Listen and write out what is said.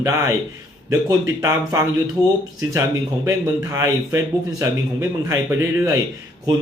ได้ เดี๋ยวคุณติดตามฟัง YouTube สินแสหมิงขงเบ้งเมืองไทย Facebook สินแสหมิงขงเบ้งเมืองไทยไปเรื่อยๆ คุณ